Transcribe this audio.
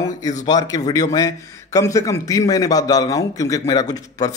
इस बार के वीडियो में कम से कम 3 महीने बाद डाल रहा हूं, क्योंकि मेरा कुछ।